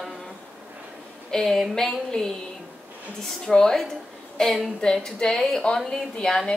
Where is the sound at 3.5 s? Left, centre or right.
Centre.